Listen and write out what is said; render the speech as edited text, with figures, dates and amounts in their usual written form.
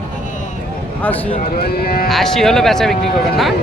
80। 80 হলে বেচা বিক্রি করবেন না?